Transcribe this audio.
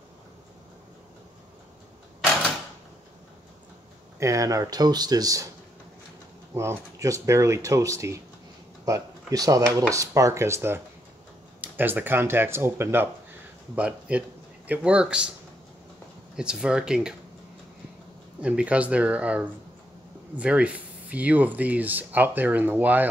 And our toast is, well, just barely toasty. But you saw that little spark as the contacts opened up. But it works. It's working. And because there are very few of these out there in the wild,